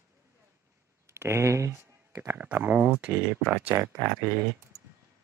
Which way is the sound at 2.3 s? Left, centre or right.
Right.